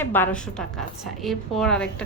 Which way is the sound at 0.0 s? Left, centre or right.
Centre.